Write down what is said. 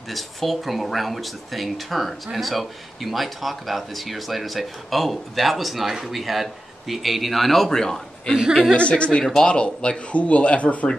This fulcrum around which the thing turns. And so you might talk about this years later and say, oh, that was the night that we had the 89 Haut-Brion in the 6-liter bottle. Like, who will ever forget?